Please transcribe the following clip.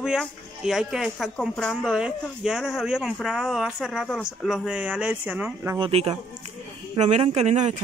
Y hay que estar comprando esto. Ya les había comprado hace rato los de Alexia, ¿no? Las boticas. Pero miren qué lindas están.